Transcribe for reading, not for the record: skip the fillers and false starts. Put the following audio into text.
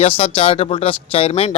YSR charitable trust chairman.